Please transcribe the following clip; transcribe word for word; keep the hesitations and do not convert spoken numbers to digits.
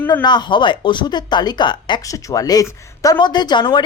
না হওয়ায় ওষুধের তালিকা একশো চুয়াল্লিশ। তার মধ্যে জানুয়ারি।